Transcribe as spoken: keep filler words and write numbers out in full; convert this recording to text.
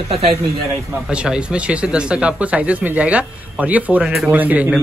का साइज मिल जाएगा इसमें आपको। अच्छा, इसमें छः से दस तक आपको साइजेस मिल जाएगा और ये four hundred rupees की रेंज में।